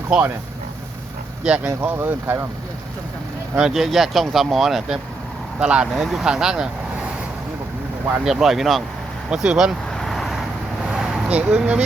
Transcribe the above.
ข้อเนี่ย แยกกันเขาก็เอิ้นใครบ้าง เออแยกช่องสามหมอเนี่ยแต่ ตลาดเนี่ยอยู่ข้างทางเนี่ย นี่ผมหวานเรียบร้อยพี่น้องมาซื้อเพิ่น นี่อึ้งก็มี